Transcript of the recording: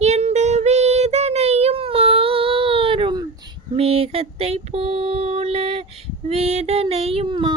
எந்த வேதனையும் மாறும், மேகத்தை போல வேதனையும்.